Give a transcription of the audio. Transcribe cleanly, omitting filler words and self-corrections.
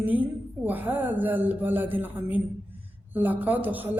ওয়া হাযাল বালাদিল আমিন লাকাদ।